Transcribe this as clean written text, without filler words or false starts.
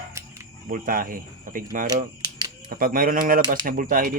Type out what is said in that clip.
voltahe. Kapag mayroon nang lalabas na voltahe.